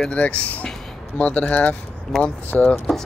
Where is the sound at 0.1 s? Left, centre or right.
Left.